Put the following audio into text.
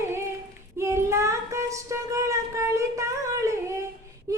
ಎಲ್ಲ ಕಷ್ಟಗಳ ಕಳಿತಾಳೆ.